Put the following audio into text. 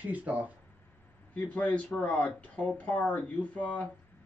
Chistov. He plays for Topar Ufa.